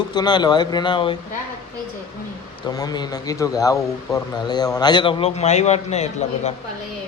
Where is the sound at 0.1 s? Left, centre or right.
Centre.